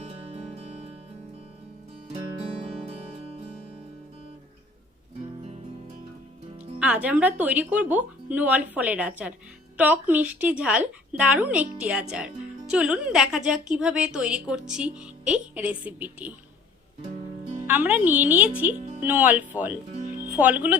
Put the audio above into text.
আজ আমরা তৈরি করব নোয়াল ফলের আচার। টক মিষ্টি ঝাল দারুণ একটি আচার। চলুন দেখা যাক কিভাবে তৈরি করছি এই রেসিপিটি। আমরা নিয়ে নিয়েছি নোয়াল ফল। ফলগুলো।